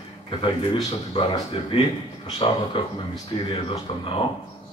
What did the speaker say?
Και θα γυρίσω την Παρασκευή. Το Σάββατο έχουμε μυστήρια εδώ στο ναό.